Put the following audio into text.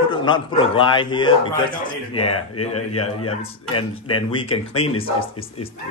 Not put a glide here because Right, don't need a glide. And then we can clean this.